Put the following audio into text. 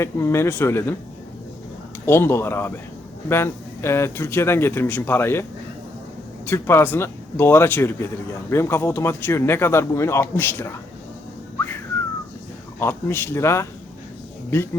Menü söyledim. 10 dolar abi. Ben Türkiye'den getirmişim parayı. Türk parasını dolara çevirip getirdik yani. Benim kafa otomatik çeviriyor. Ne kadar bu menü? 60 lira. 60 lira Big.